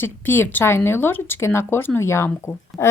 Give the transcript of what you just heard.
Пів чайної ложечки на кожну ямку.